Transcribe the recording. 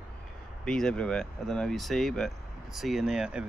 Bees everywhere. I don't know if you see, but you can see in there.